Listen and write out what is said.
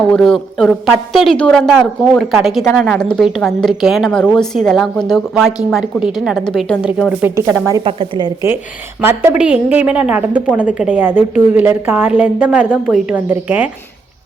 ஒரு ஒரு 10 அடி தூரம் தான் இருக்கும். ஒரு கடைக்கு தான் நான் நடந்து போயிட்டு வந்திருக்கேன். நம்ம ரோஸ் இதெல்லாம் கொஞ்சம் வாக்கிங் மாதிரி கூட்டிகிட்டு நடந்து போயிட்டு வந்திருக்கேன். ஒரு பெட்டி கடை மாதிரி பக்கத்தில் இருக்குது. மற்றபடி எங்கேயுமே நான் நடந்து போனது கிடையாது. டூ வீலர், காரில் இந்த மாதிரி தான் போயிட்டு வந்திருக்கேன்.